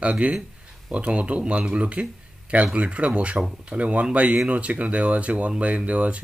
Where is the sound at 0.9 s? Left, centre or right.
Right.